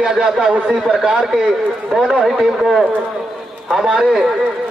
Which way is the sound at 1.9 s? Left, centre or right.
Centre.